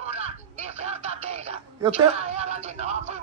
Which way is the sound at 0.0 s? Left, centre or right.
Centre.